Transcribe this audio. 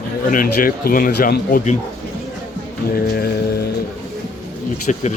Ön önce kullanacağım o gün yüksek.